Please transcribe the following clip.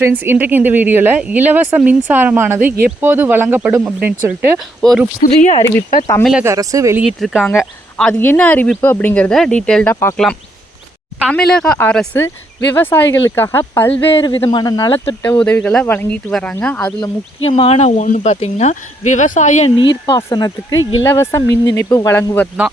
Friends, இன்றைக்கு இந்த வீடியோவில் இலவச மின்சாரமானது எப்போது வழங்கப்படும் அப்படின்னு சொல்லிட்டு ஒரு புதிய அறிவிப்பை தமிழக அரசு வெளியிட்டிருக்காங்க. அது என்ன அறிவிப்பு அப்படிங்கிறத டீட்டெயில்டாக பார்க்கலாம். தமிழக அரசு விவசாயிகளுக்காக பல்வேறு விதமான நலத்திட்ட உதவிகளை வழங்கிட்டு வராங்க. அதில் முக்கியமான ஒன்று பார்த்திங்கன்னா விவசாய நீர்ப்பாசனத்துக்கு இலவச மின் இணைப்பு வழங்குவது தான்.